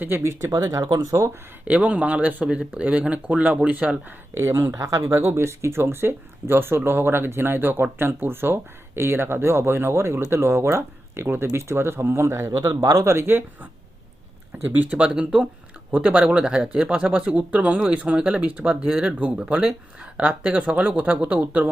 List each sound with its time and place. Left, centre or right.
0.2 s speech: right
1.6 s speech: right
4.4 s speech: right
13.1 s speech: right
14.7 s speech: right
14.9 s speech: right
16.0 s speech: right